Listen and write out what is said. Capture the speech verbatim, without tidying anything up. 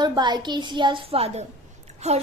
By Kesia's father. Her.